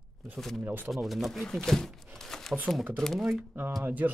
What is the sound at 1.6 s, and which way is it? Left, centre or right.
Crumpling, centre.